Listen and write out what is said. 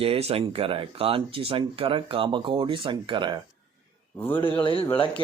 ஜெயசங்கர, காஞ்சி சங்கர, காமகோடி சங்கர. வீடுகளில் விளக்கே.